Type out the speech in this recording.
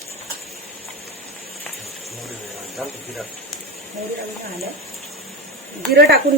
मोहरी टाकून झालं. जिरं टाकून.